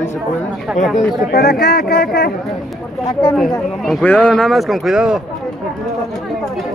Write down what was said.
Por acá, acá, acá. Acá, mira. Con cuidado, nada más, con cuidado.